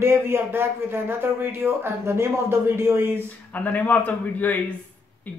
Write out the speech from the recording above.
Today we are back with another video, and the name of the video is